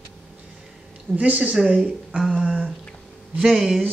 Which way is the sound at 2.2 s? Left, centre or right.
Centre.